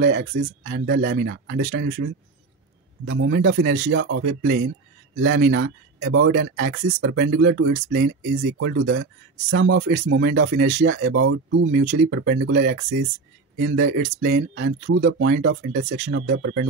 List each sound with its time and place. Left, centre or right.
0.0 s speech: right
11.8 s speech: right
12.1 s speech: right
14.0 s speech: right
14.3 s speech: right